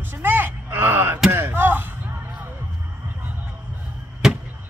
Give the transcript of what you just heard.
Cement. Ah, bad. Oh.